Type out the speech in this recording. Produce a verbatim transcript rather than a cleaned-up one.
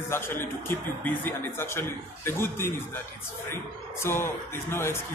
Is actually to keep you busy, and it's actually, the good thing is that it's free, so there's no excuse.